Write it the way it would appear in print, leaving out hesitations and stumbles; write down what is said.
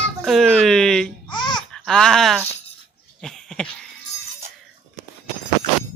એ આ.